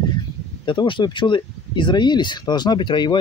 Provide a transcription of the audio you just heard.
Для того, чтобы пчелы изроились, должна быть роевая